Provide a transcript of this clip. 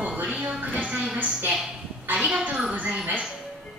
をご利用くださいましてありがとうございます。